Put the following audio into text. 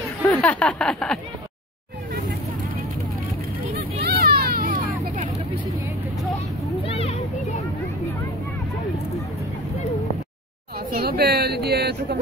Sono belli dietro.